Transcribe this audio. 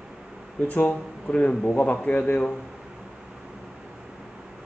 그렇죠? 그러면 뭐가 바뀌어야 돼요?